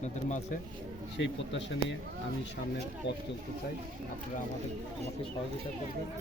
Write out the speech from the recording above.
আপনাদের মাঝে সেই প্রত্যাশা নিয়ে আমি সামনের পথ চলতে চাই। আপনারা আমাকে সহযোগিতা করবেন।